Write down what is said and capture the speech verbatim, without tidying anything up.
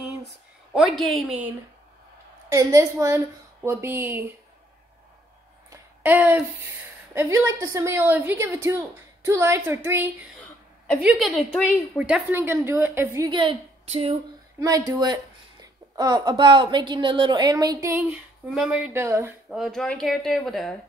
Or gaming. And this one will be, if if you like the Simio, if you give it two two likes or three, if you get a three, we're definitely gonna do it. If you get two, you might do it. Uh, about making the little anime thing. Remember the uh, drawing character with the